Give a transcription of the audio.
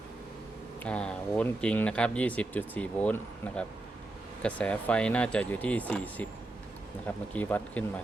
โวลต์จริงนะครับ 20.4 โวลต์นะครับ กระแสไฟน่าจะอยู่ที่ 40 นะครับ เมื่อกี้วัดขึ้นมา